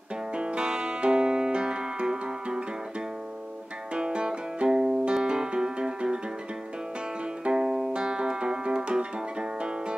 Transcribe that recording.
(no speech)